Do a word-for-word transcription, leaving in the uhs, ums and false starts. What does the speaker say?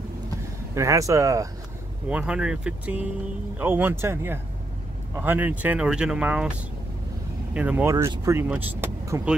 And it has a one hundred fifteen, oh, one ten, yeah, a hundred ten original miles, and the motor is pretty much complete.